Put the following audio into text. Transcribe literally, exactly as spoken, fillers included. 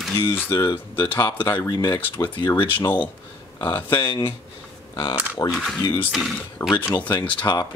Use the, the top that I remixed with the original uh, thing, uh, or you could use the original thing's top.